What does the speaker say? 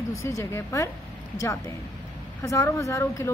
दूसरी जगह पर जाते हैं। हज़ारों हज़ारों किलो।